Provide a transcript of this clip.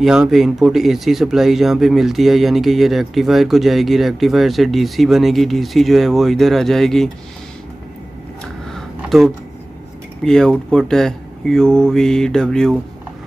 यहाँ पे input AC supply जहाँ पे मिलती है, यानी कि ये रेक्टिफायर को जाएगी, रेक्टिफायर से डीसी बनेगी, डीसी जो है वो इधर आ जाएगी। तो ये आउटपुट है UVW।